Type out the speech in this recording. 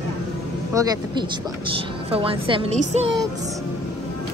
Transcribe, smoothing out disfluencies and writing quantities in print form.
We'll get the peach punch for $1.76.